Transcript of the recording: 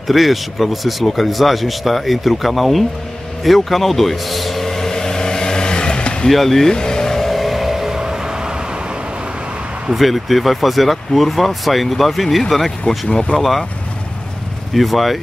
Trecho, para você se localizar, a gente está entre o canal 1 e o canal 2. E ali o VLT vai fazer a curva saindo da avenida, né, que continua para lá, e vai.